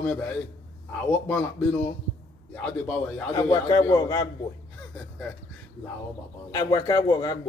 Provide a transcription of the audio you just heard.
Mẹ ba ẹre, awọ ọkpa na kpe nọ, ya deba wẹ, ya de. Aguaka wẹ ọ gha gbuẹ. Lahọ baba. Aguaka wẹ ọ gha gbuẹ.